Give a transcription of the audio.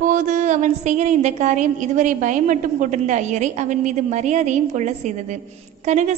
அப்போது அவன் செய்கிற இந்த காரியம் இதுவரை பயம் மட்டும் கொண்டிருந்த ஐயரை அவன் மீது மரியாதையும் கொள்ள செய்தது. கனக.